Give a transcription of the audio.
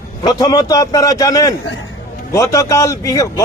প্রথমত আপনারা জানেন, গতকাল।